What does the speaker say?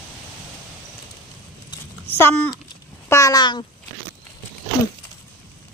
ซ้ำปลาลาง